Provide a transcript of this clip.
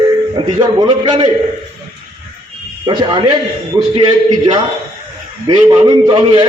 आणि तिच्यावर बोलत का नाही? तशा अनेक गोष्टी आहेत की ज्या बेमालूम चालू आहेत.